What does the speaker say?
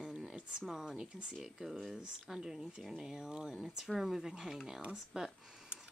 And it's small, and you can see it goes underneath your nail, and it's for removing hangnails. But